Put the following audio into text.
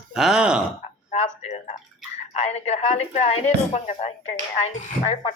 Last ఆయన గ్రహాలకి ఆయనే రూపం కదా, ఇంకా ఆయన.